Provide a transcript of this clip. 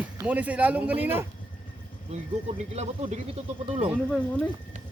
Mo ni sa ilalong kanina. Nung gukod ni kilabot to, dili bito to padulong. Ano ba, ano?